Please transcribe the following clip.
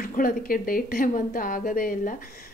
ಮಾಡ್ಕೊಳ್ಳೋದಕ್ಕೆ day time ಅಂತೂ ಆಗೋದೇ ಇಲ್ಲ.